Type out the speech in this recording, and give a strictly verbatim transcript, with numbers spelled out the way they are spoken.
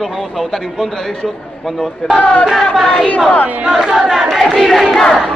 Vamos a votar en contra de ellos cuando se... Nosotras parimos, nosotras recibimos.